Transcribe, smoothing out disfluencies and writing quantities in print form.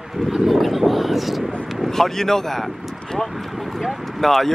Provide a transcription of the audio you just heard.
I'm not gonna last. How do you know that? Nah, you.